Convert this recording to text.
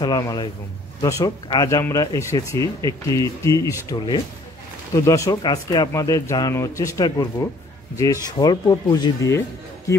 আসসালামু আলাইকুম দর্শক, আজ আমরা এসেছি একটি টি স্টলে। তো দর্শক, আজকে আপনাদের জানানোর চেষ্টা করব যে স্বল্প পুঁজি দিয়ে।